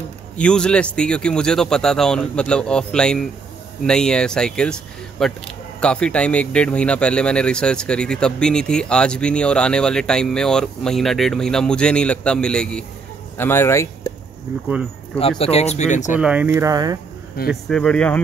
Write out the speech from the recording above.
Useless थी, क्योंकि मुझे तो पता था मतलब ऑफलाइन नहीं है साइकिल्स, बट काफ़ी टाइम 1-1.5 महीना पहले मैंने रिसर्च करी थी, तब भी नहीं थी, आज भी नहीं, और आने वाले टाइम में और महीना 1.5 महीना मुझे नहीं लगता मिलेगी। Am I right? बिल्कुल, क्योंकि आपका क्या स्टॉक एक्सपीरियंस है? बिल्कुल आ ही नहीं रहा है। इससे बढ़िया हम।